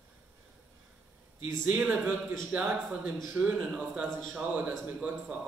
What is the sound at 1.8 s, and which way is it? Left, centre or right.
A man's voice, centre.